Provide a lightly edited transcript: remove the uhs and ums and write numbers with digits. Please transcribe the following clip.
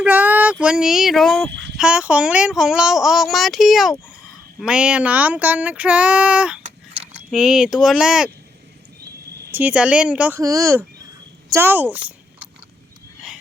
รักวันนี้เราพาของเล่นของเราออกมาเที่ยว แม่น้ำกันนะครับ นี่ตัวแรก ที่จะเล่นก็คือ เจ้า